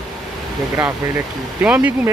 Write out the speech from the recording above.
Eu gravo ele aqui. Tem um amigo meu.